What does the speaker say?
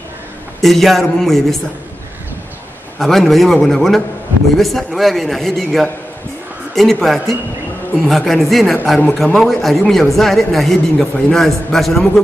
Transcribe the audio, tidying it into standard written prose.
Eryarimu Mwebesa. Abandi bariyo nibabonabona, Mwebesa niwe yaabaire naahedinga any party, omuhakanizi ari mukama we ari omunyabuzaare naahedinga finance. Baasharamu.